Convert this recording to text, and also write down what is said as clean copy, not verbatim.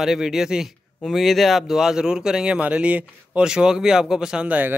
हमारी वीडियो थी। उम्मीद है आप दुआ ज़रूर करेंगे हमारे लिए और शौक़ भी आपको पसंद आएगा।